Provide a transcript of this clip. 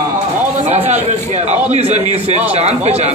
अपनी ज़मीन से चांद पे जाना।